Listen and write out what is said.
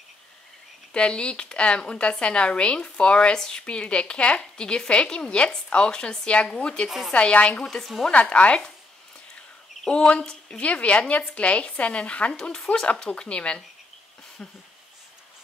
Der liegt unter seiner Rainforest Spieldecke. Die gefällt ihm jetzt auch schon sehr gut. Jetzt ist er ja ein gutes Monat alt. Und wir werden jetzt gleich seinen Hand- und Fußabdruck nehmen.